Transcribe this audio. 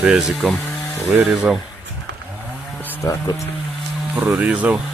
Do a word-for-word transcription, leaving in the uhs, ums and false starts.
Резиком вирізав. Ось так от прорізав.